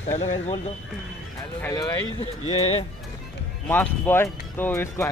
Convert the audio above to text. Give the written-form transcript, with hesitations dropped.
Hello guys बोल दो. Hello guys. ये मास्क बॉय, तो इसको.